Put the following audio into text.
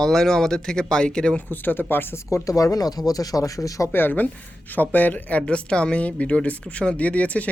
অনলাইনেও আমাদের থেকে পাইকারি এবং খুচরাতে পারচেস করতে পারবেন, অথবা হচ্ছে সরাসরি শপে আসবেন। শপের অ্যাড্রেসটা আমি ভিডিও ডিসক্রিপশনে দিয়ে দিয়েছি।